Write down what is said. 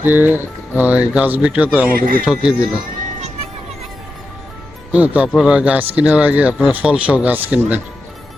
ওই গাছ বিক্রেতা আমাদেরকে ঠকিয়ে দিল। হ্যাঁ, তো আপনারা গাছ কেনার আগে আপনারা ফল সহ গাছ কিনবেন।